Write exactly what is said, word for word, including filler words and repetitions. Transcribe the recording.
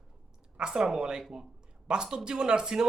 আসসালামু আলাইকুম। বাস্তব জীবন আর সিনেমা।